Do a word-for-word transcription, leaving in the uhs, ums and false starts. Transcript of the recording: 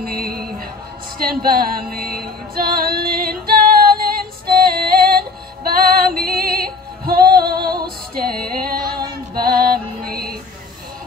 Me, stand by me, darling, darling, stand by me. Oh, stand by me.